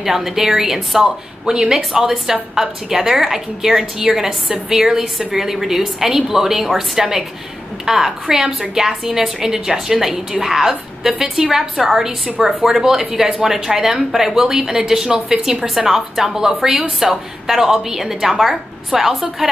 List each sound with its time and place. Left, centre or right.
0.0 s speech: centre